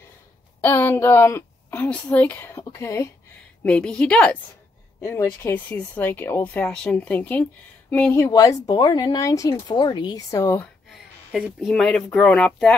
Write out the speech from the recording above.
And I was like, okay, maybe he does. In which case he's like old-fashioned thinking. I mean, he was born in 1940, so he might have grown up that